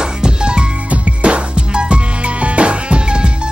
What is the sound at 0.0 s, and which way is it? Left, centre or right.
Music, right.